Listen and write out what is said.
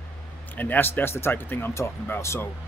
And that's the type of thing I'm talking about. So